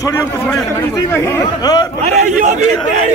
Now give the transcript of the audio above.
अरे योगी।